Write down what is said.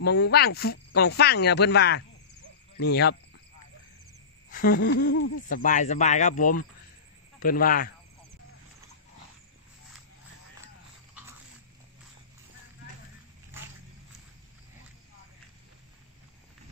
หม่องวางกองฟางเนี่ยเพิ่นว่า นี่ครับ สบายสบายครับผม เพิ่นว่า